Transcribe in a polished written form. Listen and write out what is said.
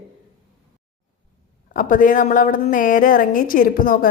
അപ്പോൾ ദേ നമ്മളവിടെ നിന്ന് നേരെ ഇറങ്ങി ചെരുപ്പ് നോക്കാൻ.